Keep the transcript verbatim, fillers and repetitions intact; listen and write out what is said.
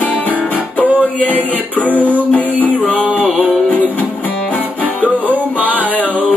Oh yeah, yeah, prove me wrong. Go home, my old.